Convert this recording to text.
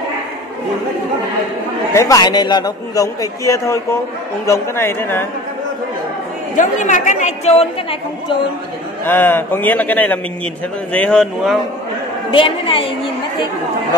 Cái vải này là nó cũng giống cái kia thôi cô, cũng giống cái này thôi này. Giống nhưng mà cái này trơn, cái này không trơn. À, có nghĩa là cái này là mình nhìn sẽ dễ hơn đúng không? Đen thế này nhìn nó thấy.